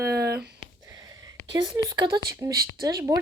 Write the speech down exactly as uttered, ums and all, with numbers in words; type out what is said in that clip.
Kesin üst kata çıkmıştır. Bu